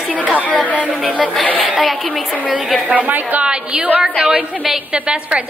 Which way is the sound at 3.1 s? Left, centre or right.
Right.